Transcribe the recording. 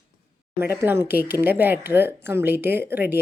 നമ്മുടെ പ്ലം കേക്കിന്റെ batter complete ready.